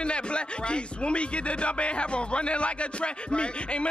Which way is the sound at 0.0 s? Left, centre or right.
Left.